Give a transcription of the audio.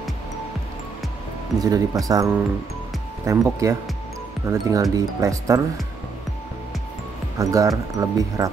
Ini sudah dipasang tembok ya, nanti tinggal di plester agar lebih rapi.